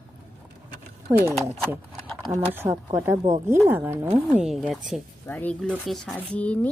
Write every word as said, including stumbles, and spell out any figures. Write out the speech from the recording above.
হয়ে গেছে আমার সব কটা বগি লাগানো হয়ে গেছে। এবার এগুলোকে সাজিয়ে নিই।